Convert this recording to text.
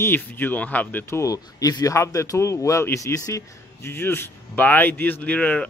If you don't have the tool. If you have the tool, well, it's easy. You just buy this little